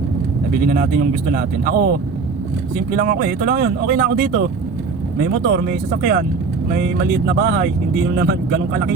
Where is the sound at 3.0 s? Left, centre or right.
Right.